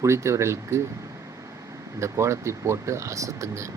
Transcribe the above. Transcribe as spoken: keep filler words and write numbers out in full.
பிடித்தவர்களுக்கு இந்த கோலத்தை போட்டு அசத்துங்க.